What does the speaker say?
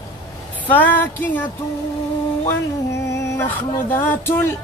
فاكهة والنخل ذات.